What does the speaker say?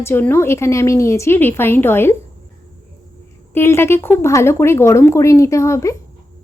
জন্য এখানে আমি নিয়েছি রিফাইন্ড অয়েল। তেলটাকে খুব ভালো করে গরম করে নিতে হবে।